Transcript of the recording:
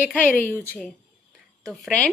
દેખાઈ રહ્યું છે. તો ફ્રેન્ડ.